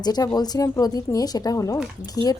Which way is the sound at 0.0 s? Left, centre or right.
Left.